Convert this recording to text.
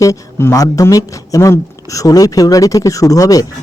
মাধ্যমিক এবং 16ই ফেব্রুয়ারি থেকে শুরু হবে।